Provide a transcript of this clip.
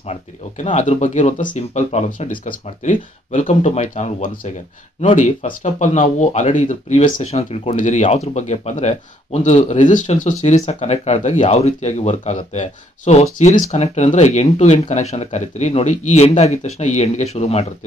ಮಾಡ್ತೀರಿ, ಓಕೆನಾ? ಅದ್ರ ಬಗ್ಗೆ ಇರುವಂಥ ಸಿಂಪಲ್ ಪ್ರಾಬ್ಲಮ್ಸ್ನ ಡಿಸ್ಕಸ್ ಮಾಡ್ತೀರಿ. Welcome to my channel once again. ನೋಡಿ, first of all ನಾವು ಆಲ್ರೆಡಿ ಇದ್ರ ಪ್ರೀವಿಯಸ್ ಸೆಷನ್ ತಿಳ್ಕೊಂಡಿದ್ದೀರಿ. ಯಾವ್ದ್ರ ಬಗ್ಗೆಪ್ಪ ಅಂದರೆ, ಒಂದು ರೆಸಿಸ್ಟೆನ್ಸು ಸೀರೀಸ್ ಆಗಿ ಕನೆಕ್ಟ್ ಆದಾಗ ಯಾವ ರೀತಿಯಾಗಿ ವರ್ಕ್ ಆಗುತ್ತೆ. So series connector ಅಂದರೆ end to end connection ಅಂತ ಕರಿತೀರಿ. ನೋಡಿ, ಈ ಎಂಡ್ ಆಗಿದ ತಕ್ಷಣ ಈ ಎಂಡ್ಗೆ ಶುರು ಮಾಡಿರ್ತೀರಿ.